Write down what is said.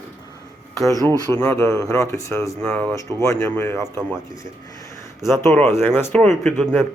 Кажу, що треба гратися з налаштуваннями автоматики. За то раз, як настроїв під одне.